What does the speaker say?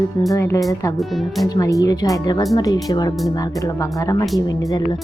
పెరుగుతుందో లేదా తగ్గుతుందో. ఫ్రెండ్స్, మరి ఈరోజు హైదరాబాద్ మరియు విజయవాడ బుల్లి మార్కెట్లో బంగారం మరియు వెండి ధరలు.